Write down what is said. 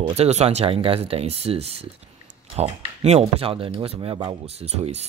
这个算起来应该是等于40。好，因为我不晓得你为什么要把50除以